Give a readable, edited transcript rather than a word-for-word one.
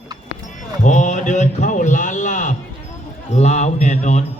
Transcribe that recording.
พอเดินเข้าลานลาบ ลาวแน่นอน